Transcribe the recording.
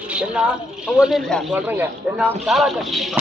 என்ன? ஒண்ணும் இல்ல. சொல்றேங்க. என்ன? காலாக்கட்டு.